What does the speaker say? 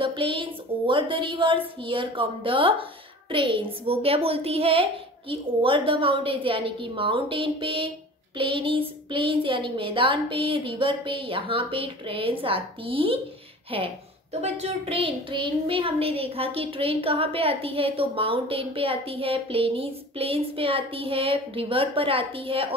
The plains, over the rivers, here come the trains. वो क्या बोलती है कि over the mountains यानी कि माउंटेन पे, प्लेन्स यानी मैदान पे, रिवर पे, यहाँ पे ट्रेन्स आती है। तो बच्चों ट्रेन में हमने देखा कि ट्रेन कहाँ पे आती है, तो माउंटेन पे आती है, प्लेन्स पे आती है, रिवर पर आती है।